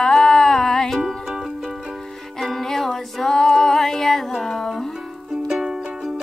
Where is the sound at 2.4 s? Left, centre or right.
Centre.